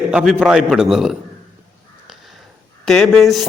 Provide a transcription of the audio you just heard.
അഭിപ്രായപ്പെടുന്നത്. തേബേസ്